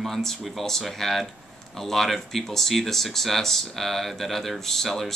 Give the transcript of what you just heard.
Months. We've also had a lot of people see the success that other sellers